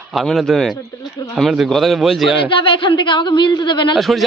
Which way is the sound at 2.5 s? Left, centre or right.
Left.